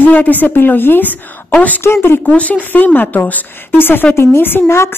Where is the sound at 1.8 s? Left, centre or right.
Left.